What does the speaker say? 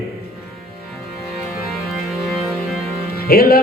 હેલા.